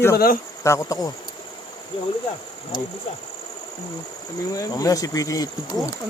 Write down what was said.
Ba daw? Takot ako. Huli ka. Naibus ah. Mamaya sipitin yung itlog ko.